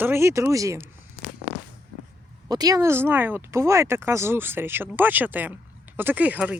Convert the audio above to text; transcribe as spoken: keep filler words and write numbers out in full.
Дорогі друзі, от я не знаю, от буває така зустріч. От бачите, отакий гриб.